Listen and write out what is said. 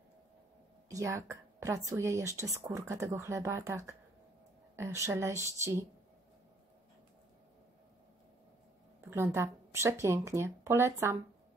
Jak pracuje jeszcze skórka tego chleba, tak szeleści. Wygląda przepięknie. Polecam.